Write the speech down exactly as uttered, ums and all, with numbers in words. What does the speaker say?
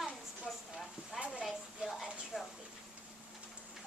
In sports, Nora. Why would I steal a trophy?